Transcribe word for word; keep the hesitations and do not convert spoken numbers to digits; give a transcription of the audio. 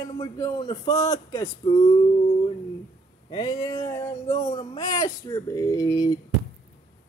We're going to fuck a spoon. And then I'm going to masturbate.